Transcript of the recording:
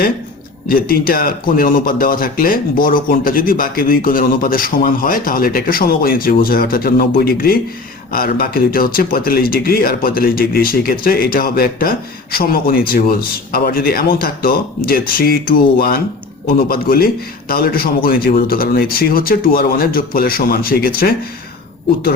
যে তিনটা কোণের অনুপাত দেওয়া থাকলে বড় কোণটা যদি বাকি দুই কোণের অনুপাতের সমান হয় তাহলে এটা একটা সমকোণী ত্রিভুজ হয়, অর্থাৎ এটা 90 ডিগ্রি আর বাকি দুইটা হচ্ছে 45 ডিগ্রি আর 45 ডিগ্রি, সেই ক্ষেত্রে এটা হবে একটা সমকোণী ত্রিভুজ। আবার যদি এমন থাকতো যে 3 2 1 অনুপাতগুলি, তাহলে এটা সমকোণী ত্রিভুজ হতো, কারণ এই 3 হচ্ছে 2 আর 1-এর যোগফলের সমান, সেই ক্ষেত্রে উত্তর।